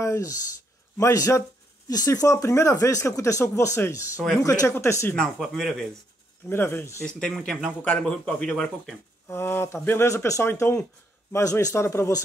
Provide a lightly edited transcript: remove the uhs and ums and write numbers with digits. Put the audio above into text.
Mas já... Isso aí foi a primeira vez que aconteceu com vocês? Nunca tinha acontecido? Não, foi a primeira vez. Primeira vez. Isso não tem muito tempo não, porque o cara morreu de Covid agora há pouco tempo. Ah, tá. Beleza, pessoal. Então, mais uma história para vocês.